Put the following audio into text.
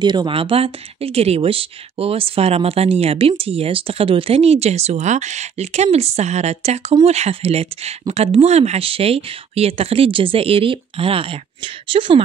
نديرو مع بعض القريوش، ووصفة رمضانية بامتياز تقدروا ثاني تجهزوها لكامل السهرات تاعكم والحفلات. نقدموها مع الشاي، وهي تقليد جزائري رائع. شوفوا.